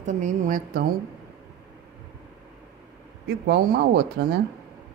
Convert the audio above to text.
Também não é tão igual uma outra, né?